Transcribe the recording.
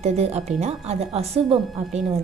அப்படின்னா அது அசுபம் அப்படின்னு.